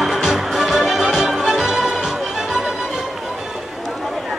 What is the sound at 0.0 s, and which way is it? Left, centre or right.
Music, centre.